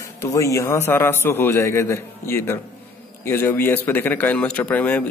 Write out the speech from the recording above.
तो वो यहाँ सारा शो हो जाएगा इधर, ये इधर, ये जो अभी इस पर देख रहे हैं काइनमास्टर प्राइम है।